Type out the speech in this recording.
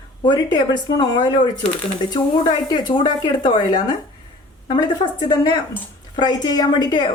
1 table spoon oil ഒഴിച്ച് കൊടുക്കുന്നുണ്ട്. ചൂടാക്കിയെടുത്ത ഓയിലാണ്. നമ്മളിത് ഫസ്റ്റ് തന്നെ ഫ്രൈ ചെയ്യാൻ വേണ്ടിയിട്ട്.